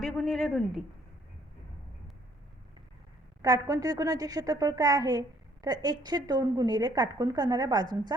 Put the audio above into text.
गुणिले रुंदी. काटकोन त्रिकोणाचे क्षेत्रफळ काय आहे? तर 1/2 गुणिले काटकोन करणाऱ्या बाजूंचा.